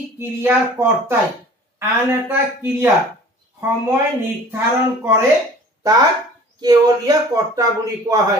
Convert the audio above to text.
ক্ৰিয়াৰ কৰ্তাই আন এটা ক্ৰিয়াৰ সময় নিৰ্ধাৰণ কৰে, তাক কেৱলীয়া কৰ্তা বুলি কোৱা হয়।